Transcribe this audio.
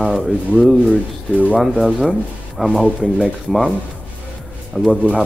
It will reach to 1,000. I'm hoping next month. And what will happen?